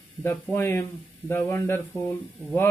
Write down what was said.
The poem The Wonderful World.